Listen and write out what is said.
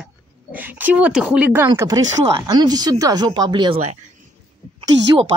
Чего ты, хулиганка, пришла? А ну иди сюда, жопа облезлая. Ты ёпа.